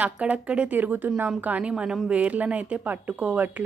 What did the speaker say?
అక్కడక్కడే తిరుగుతున్నాం కానీ మనం వేర్లనైతే పట్టుకోవట్లేదు.